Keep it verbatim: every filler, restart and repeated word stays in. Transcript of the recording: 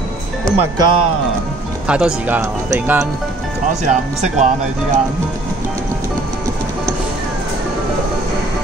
Oh my god！太多時間啦嘛，突然間。我時唔識玩啦，呢間。